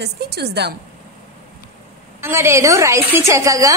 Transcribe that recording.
ని చూద్దాం. నేను రైస్ని చక్కగా